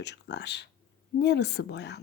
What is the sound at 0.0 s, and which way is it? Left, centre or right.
A woman's voice, left.